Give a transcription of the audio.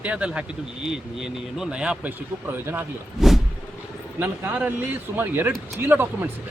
ಮಂಡ್ಯದಲ್ಲಿ ಹಾಕಿದ್ದು ಏನೇನು ನಯಾ ಪೈಸೆಗೂ ಪ್ರಯೋಜನ ಆಗಲಿಲ್ಲ. ನನ್ನ ಕಾರಲ್ಲಿ ಸುಮಾರು 2 ಚೀಲ ಡಾಕ್ಯುಮೆಂಟ್ಸ್ ಇದೆ.